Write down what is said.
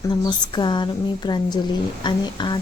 नमस्कार, मी प्रांजली आणि आज.